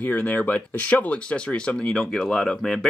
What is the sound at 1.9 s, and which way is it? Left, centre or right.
Speech, centre.